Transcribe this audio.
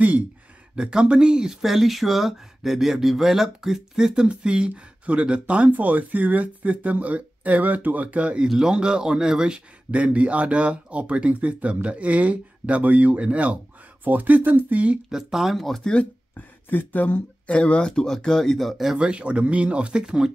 C. The company is fairly sure that they have developed SystemC so that the time for a serious system error to occur is longer on average than the other operating system, the A, W, and L. For SystemC, the time of serious system error to occur is the average or the mean of 6.2